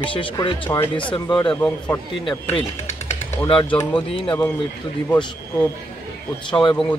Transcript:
বিশেষ করে 6 ডিসেম্বর এবং 14 এপ্রিল ওনার জন্মদিন এবং মৃত্যু দিবস খুব উৎসাহ এবং।